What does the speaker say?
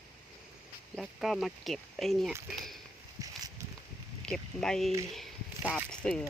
แล้วก็มาเก็บไอเนี่ย เก็บใบ สาบเสือ